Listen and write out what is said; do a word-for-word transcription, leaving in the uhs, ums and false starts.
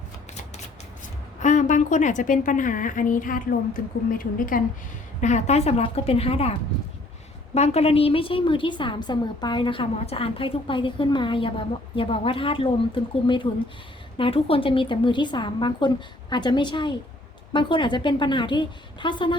อ่าบางคนอาจจะเป็นปัญหาอันนี้ธาตุลมตุลกุมเมถุนด้วยกันนะคะใต้สำรับก็เป็นห้าดาบ บางกรณีไม่ใช่มือที่สามเสมอไปนะคะหมอจะอ่านไพ่ทุกใบที่ขึ้นมาอย่าบอกอย่าบอกว่าธาตุลมตุลกุมเมถุน นะทุกคนจะมีแต่มือที่สามบางคนอาจจะไม่ใช่ บางคนอาจจะเป็นปัญหาที่ทัศน